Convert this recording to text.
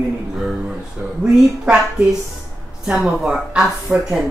Very much so. We practice some of our African